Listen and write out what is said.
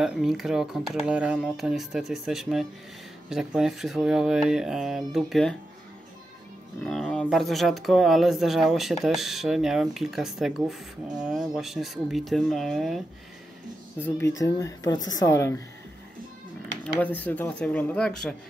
mikrokontrolera, no to niestety jesteśmy, że tak powiem, w przysłowiowej dupie. No, bardzo rzadko, ale zdarzało się też, że miałem kilka stegów właśnie z ubitym procesorem. Obecnie sytuacja wygląda tak, że